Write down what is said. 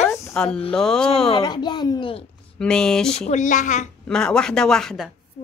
الله. هروح بيها النادي. ماشي. مش كلها. ما واحدة واحدة.